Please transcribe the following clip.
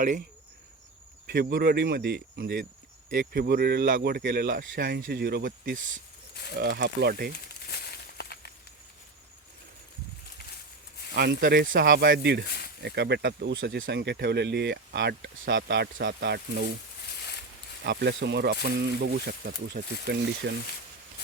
फेब्रुवारीमध्ये म्हणजे 1 फेब्रुवारी लागवड केलेला 86032 हा प्लॉट आहे. अंतर आहे 6 बाय 1.5. एका बेटात ऊसाची संख्या ठेवलेली आहे 8 7 8 7 8 9. आपल्यासमोर आपण बघू शकतात ऊसाची कंडिशन.